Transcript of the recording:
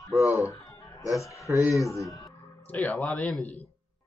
Bro, that's crazy. They got a lot of energy.